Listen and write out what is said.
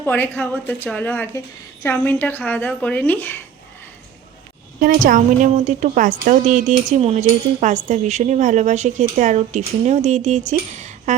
পরে খাবো, তো চলো আগে চাউমিনটা খাওয়া দাওয়া করে নিই। এখানে চাউমিনের মধ্যে একটু পাস্তাও দিয়ে দিয়েছি। মনু যেহেতু পাস্তা ভীষণই ভালোবাসে খেতে, আর ও টিফিনেও দিয়ে দিয়েছি। আর